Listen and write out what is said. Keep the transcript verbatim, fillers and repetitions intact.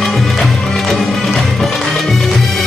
(no speech)